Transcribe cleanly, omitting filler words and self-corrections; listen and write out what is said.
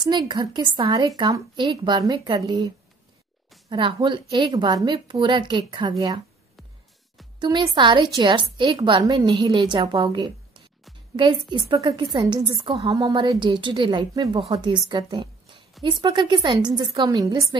उसने घर के सारे काम एक बार में कर लिए। राहुल एक बार में पूरा केक खा गया। तुम ये सारे चेयर्स एक बार में नहीं ले जा पाओगे। गाइस, इस प्रकार की सेंटेंसेस को हम हमारे day to day life में बहुत यूज करते हैं। इस प्रकार की सेंटेंसेस को हम इंग्लिश में।